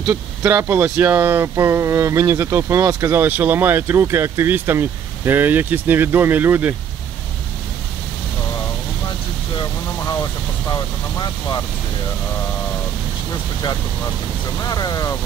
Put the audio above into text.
Тут трапилось, мені зателефонували, сказали, що ламають руки активістам якісь невідомі люди. Значить, ми намагалися поставити намет в арці. Підійшли спочатку до нас міліціонери.